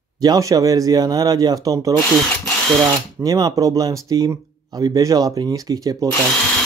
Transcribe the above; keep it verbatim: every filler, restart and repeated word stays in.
Ďalšia verzia náradia v tomto roku, ktorá nemá problém s tým, aby bežala pri nízkych teplotách.